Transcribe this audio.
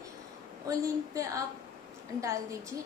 वो लिंक पे आप डाल दीजिए।